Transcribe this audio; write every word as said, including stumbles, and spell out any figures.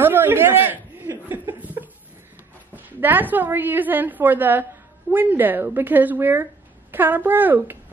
Hold on, get it? That's what we're using for the window because we're kind of broke.